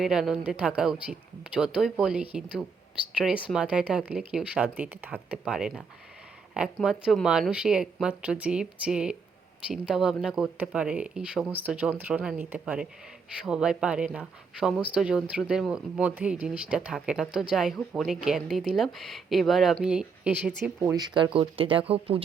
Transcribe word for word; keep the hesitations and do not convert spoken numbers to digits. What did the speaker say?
আনন্দে থাকা উচিত। যতই বলি কিন্তু স্ট্রেস মাথায় থাকলে কেউ শান্তিতে থাকতে পারে না। একমাত্র মানুষই একমাত্র জীব যে চিন্তাভাবনা করতে পারে, এই সমস্ত যন্ত্রণা নিতে পারে, সবাই পারে না। সমস্ত জন্তুদের মধ্যে এই জিনিসটা থাকে না। তো যাই হোক, অনেক জ্ঞান দিয়ে দিলাম। এবার আমি এসেছি পরিষ্কার করতে। দেখো পুজো।